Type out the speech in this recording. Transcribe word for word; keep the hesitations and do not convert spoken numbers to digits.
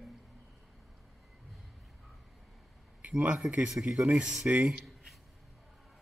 Que marca que é isso aqui que eu nem sei?